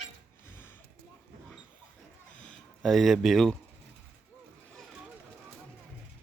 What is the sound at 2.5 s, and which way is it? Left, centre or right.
Speech, centre.